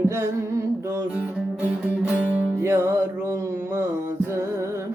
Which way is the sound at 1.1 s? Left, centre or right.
Right.